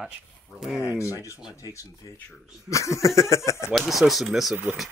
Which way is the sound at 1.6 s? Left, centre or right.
Left.